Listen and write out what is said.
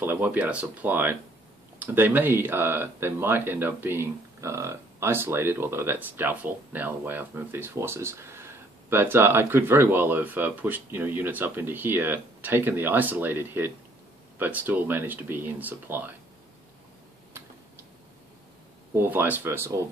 They won't be out of supply. They might end up being isolated, although that's doubtful now the way I've moved these forces. But I could very well have pushed, you know, units up into here, taken the isolated hit, but still managed to be in supply, or vice versa, or